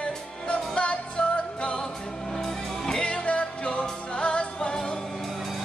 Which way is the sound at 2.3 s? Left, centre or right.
Centre.